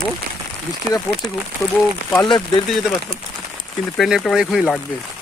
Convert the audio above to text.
বৃষ্টিটা পড়ছে খুব, তবুও পারলে দেরিতে যেতে পারতাম, কিন্তু পেন ড্রাইভটা আমার এখনই লাগবে।